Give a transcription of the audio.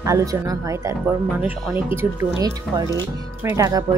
আলোচনা হয়। তারপর মানুষ অনেক কিছু ডোনেট করে, মানে টাকা পয়সা।